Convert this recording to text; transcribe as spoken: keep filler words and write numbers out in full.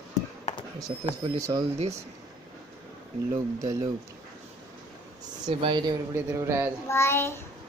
We successfully solved this loop the loop. Say bye to everybody, Dhruvraj. Bye.